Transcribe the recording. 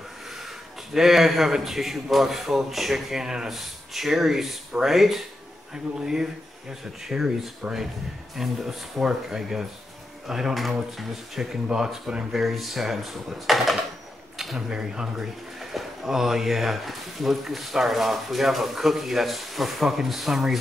Today I have a tissue box full of chicken and a cherry Sprite, I believe. Yes, a cherry Sprite and a spork, I guess. I don't know what's in this chicken box, but I'm very sad, so let's eat it. I'm very hungry. Oh yeah, look, let's start off. We have a cookie that's for fucking some reason.